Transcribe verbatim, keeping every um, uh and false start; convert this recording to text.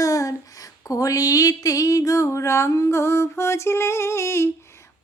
কলিতে গৌরাঙ্গ ভজলে।